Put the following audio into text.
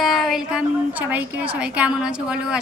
Welcome সবাইকে, সবাই কেমন আছো বলো?